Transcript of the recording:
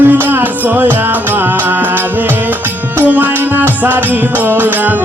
আমারে, তোমায় না সারিব।